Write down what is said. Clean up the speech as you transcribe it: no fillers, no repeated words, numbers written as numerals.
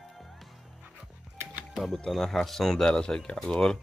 Tá botando a ração delas aqui agora.